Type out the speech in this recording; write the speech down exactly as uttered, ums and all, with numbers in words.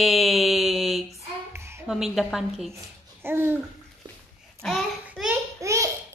Who made the pancakes? Um, uh, we we.